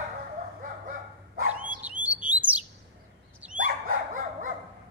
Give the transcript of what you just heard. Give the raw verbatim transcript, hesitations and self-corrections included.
(no speech)